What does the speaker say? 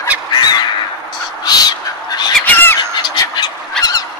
(no speech)